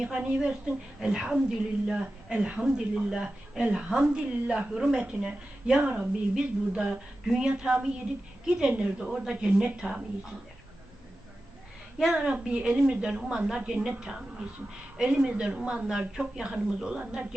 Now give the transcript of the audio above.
Gani versin. Elhamdülillah, elhamdülillah, elhamdülillah hürmetine. Ya Rabbi biz burada dünya tamı yedik, gidenler de orada cennet tamı yesinler. Ya Rabbi elimizden umanlar cennet tamı yesin. Elimizden umanlar, çok yakınımız olanlar.